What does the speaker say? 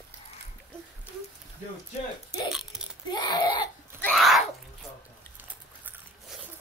Yo, check.